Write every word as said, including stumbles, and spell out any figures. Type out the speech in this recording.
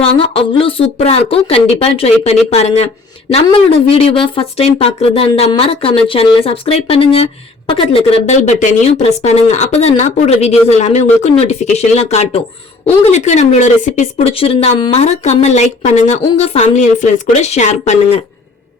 அவ்வளோ சூப்பரா இருக்கும். கண்டிப்பா ட்ரை பண்ணி பாருங்க. நம்மளோட வீடியோவை ஃபர்ஸ்ட் டைம் பார்க்கறதா இருந்தா மறக்காம சேனலை சப்ஸ்கிரைப் பண்ணுங்க. பக்கத்துல இருக்கிற பெல் பட்டனையும் பிரஸ் பண்ணுங்க. அப்பதான் நான் போடுற வீடியோஸ் எல்லாமே உங்களுக்கு நோட்டிபிகேஷன்ல காட்டும். உங்களுக்கு நம்மளோட ரெசிபிஸ் பிடிச்சிருந்தா மறக்காம லைக் பண்ணுங்க. உங்க family and friends கூட ஷேர் பண்ணுங்க.